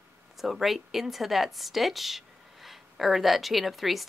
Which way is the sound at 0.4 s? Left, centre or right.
Centre.